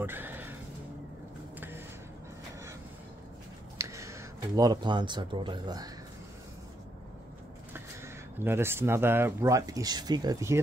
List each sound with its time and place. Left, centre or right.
0.0 s a sound: centre
3.7 s speech: centre
8.4 s speech: centre